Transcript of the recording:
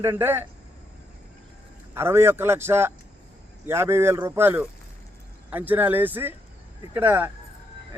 ఏంటంటే 61,50,000 రూపాయలు అంచనాలు వేసి ఇక్కడ.